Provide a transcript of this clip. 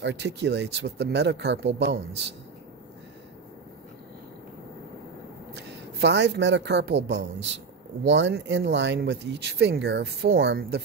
articulates with the metacarpal bones. Five metacarpal bones, one in line with each finger, form the